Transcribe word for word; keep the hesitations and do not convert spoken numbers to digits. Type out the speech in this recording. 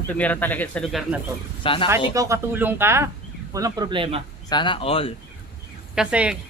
Tumira talaga sa lugar na to. Kahit Sana all. ikaw katulong ka, walang problema. Sana all. Kasi.